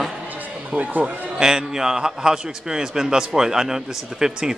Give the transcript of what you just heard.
Cool, cool. And how's your experience been thus far? I know this is the 15th.